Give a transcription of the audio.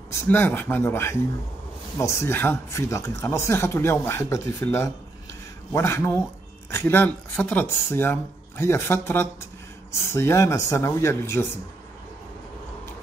بسم الله الرحمن الرحيم. نصيحة في دقيقة. نصيحة اليوم أحبتي في الله، ونحن خلال فترة الصيام هي فترة صيانة سنوية للجسم.